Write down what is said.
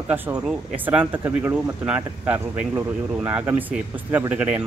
ಪ್ರಕಾಶ್ ಅವರು ಹೆಸರಾಂತ ಕವಿಗಳು ಮತ್ತು ನಾಟಕಕಾರರು, ಬೆಂಗಳೂರು. ಇವರು ಆಗಮಿಸಿ ಪುಸ್ತಕ ಬಿಡುಗಡೆಯನ್ನು.